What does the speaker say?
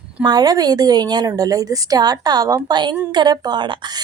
മഴ പെയ്ത് കഴിഞ്ഞാലുണ്ടല്ലോ ഇത് സ്റ്റാർട്ടാവാൻ ഭയങ്കര പാടാണ്.